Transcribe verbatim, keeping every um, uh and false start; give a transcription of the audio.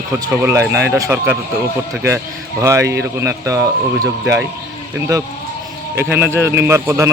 খোঁজ খবর লাই না, এটা সরকার ওপর থেকে হয় এরকম একটা অভিযোগ দেয়। কিন্তু এখানে যে মেম্বার প্রধান।